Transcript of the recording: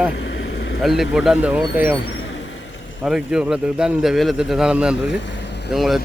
தள்ளி போட்டு அந்த ஓட்டையும் மறைச்சி விடுறதுக்கு தான் இந்த வேலை திட்டம் நடந்துருக்கு. இது உங்களுக்கு.